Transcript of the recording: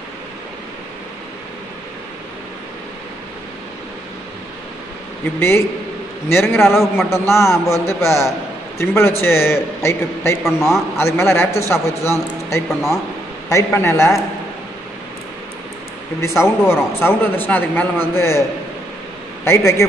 இப்படி நெருங்குற அளவுக்கு மட்டும்தான் நம்ம வந்து இப்போ த்ரிம்பிள் வச்சு டைட் பண்ணோம். அதுக்கு மேலே ரேப்சர் ஸ்டாப் வச்சு தான் டைட் பண்ணோம். டைட் பண்ணல இப்படி சவுண்டு வரும். சவுண்டு வந்துருச்சுன்னா அதுக்கு மேலே நம்ம வந்து டைட் வைக்க.